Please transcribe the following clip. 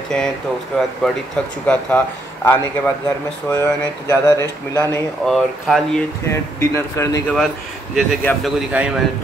थे तो उसके बाद बॉडी थक चुका था। आने के बाद घर में सोए हुए नहीं तो ज़्यादा रेस्ट मिला नहीं और खा लिए थे डिनर करने के बाद, जैसे कि आप लोगों को दिखाई मैंने।